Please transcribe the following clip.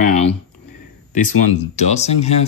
This one doesn't have